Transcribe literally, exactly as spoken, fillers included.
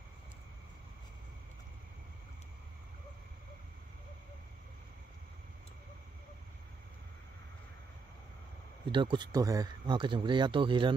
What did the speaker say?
इधर कुछ तो है, आंखें चमक रही है, या तो हिरन।